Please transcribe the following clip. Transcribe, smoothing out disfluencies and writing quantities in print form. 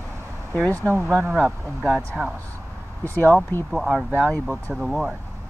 There is no runner-up in God's house. You see, all people are valuable to the Lord.